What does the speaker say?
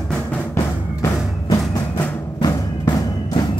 (no speech)